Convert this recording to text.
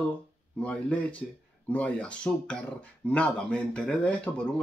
No hay leche, no hay azúcar, nada. Me enteré de esto por un